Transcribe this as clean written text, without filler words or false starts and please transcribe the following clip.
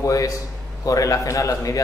Puedes correlacionar las medidas.